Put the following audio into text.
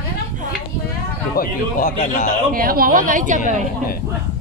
我已经挂干啦。换我共你接落。